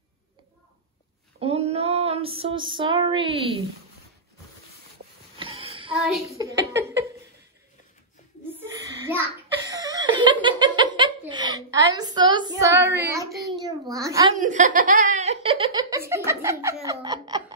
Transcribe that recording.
Oh no, I'm so sorry. Oh my God. This is yuck. I'm so sorry. You're vlogging, you're vlogging. I'm not.